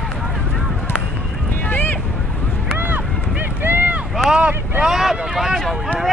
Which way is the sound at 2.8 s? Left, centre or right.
Right.